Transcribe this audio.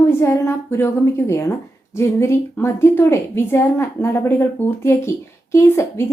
വിചാരണ പുരോഗമിക്കുകയാണ്. ജനുവരി മധ്യത്തോടെ വിചാരണ നടപടികൾ പൂർത്തിയാക്കി കേസ് വിധി.